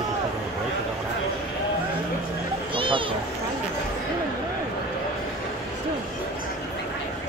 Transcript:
Just taking a break, is that what happened? Don't touch me.